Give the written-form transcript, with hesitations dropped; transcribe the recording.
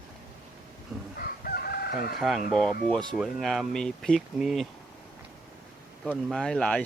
ข้างๆบ่อบัวสวยงามมีพริกมี ต้นไม้หลาย